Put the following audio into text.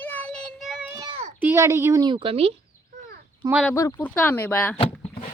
ती गाडी घेऊन येऊ का मी? मला भरपूर काम आहे बाळा.